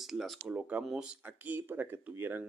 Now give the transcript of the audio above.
Las colocamos aquí para que tuvieran.